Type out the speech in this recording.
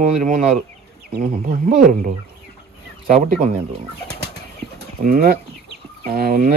3 3 6 9 ഉണ്ടോ? ചവിട്ടിക്കൊന്നേന്ന് തോന്നുന്നു. 1 1.